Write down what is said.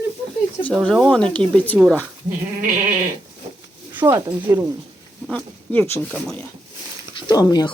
Це вже он який бицюра. Що там, Зіруня? А, дівчинка моя. Що моя?